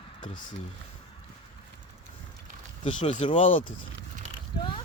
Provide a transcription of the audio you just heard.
Красиві. Ти що, зірвала тут? Що?